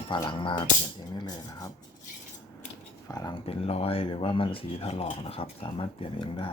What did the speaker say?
ฝาหลังมาเปลี่ยนเองได้เลยนะครับ ฝาหลังเป็นรอยหรือว่ามันสีถลอกนะครับ สามารถเปลี่ยนเองได้